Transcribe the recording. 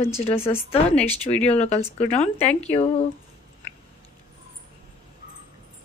మంచి డ్రెస్సెస్తో నెక్స్ట్ వీడియోలో కలుసుకుందాం. Thank you.